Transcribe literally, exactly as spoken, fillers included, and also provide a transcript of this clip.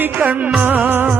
കണ്ണാ.